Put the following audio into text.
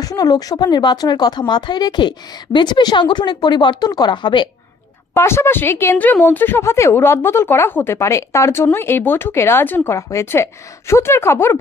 আসন্ন লোকসভা নির্বাচনের কথা মাথায় রেখে বিজেপি সাংগঠনিক পরিবর্তন করা হবে। পাশাপাশি কেন্দ্রীয় মন্ত্রিসভাতেও রদবদল করা হতে পারে, তার জন্যই এই বৈঠকের আয়োজন করা হয়েছে। সূত্রের খবর,